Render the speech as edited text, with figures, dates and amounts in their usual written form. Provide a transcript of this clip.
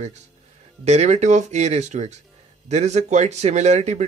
X. Derivative of a raised to x. There is a quite similarity.